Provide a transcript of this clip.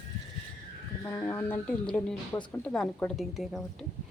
ఇప్పుడు మనం ఏముందంటే ఇందులో నీళ్ళు పోసుకుంటే దానికి కూడా దిగుతాయి కాబట్టి.